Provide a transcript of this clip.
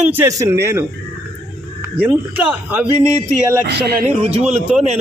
చేసిన నేను ఎంత అవినీతి ఎలక్షన్ అని రుజువులతో నేను.